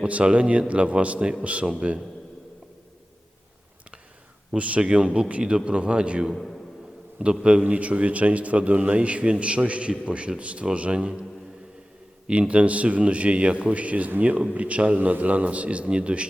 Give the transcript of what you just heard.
Ocalenie dla własnej osoby. Ustrzegł ją Bóg i doprowadził do pełni człowieczeństwa, do najświętszości pośród stworzeń. Intensywność jej jakości jest nieobliczalna dla nas, jest niedościgniona.